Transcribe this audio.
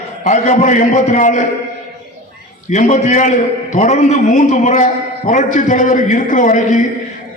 அதுக்கப்புறம் 84, 87 தொடர்ந்து 3 முறை புரட்சி தலைவர் இருக்கிற வரைக்கும்.